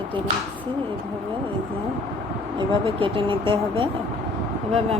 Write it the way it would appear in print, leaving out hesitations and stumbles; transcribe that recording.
কেটে নিচ্ছি এভাবে, এই যে এভাবে কেটে নিতে হবে। এভাবে।